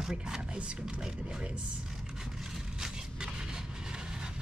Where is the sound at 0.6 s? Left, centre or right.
Right.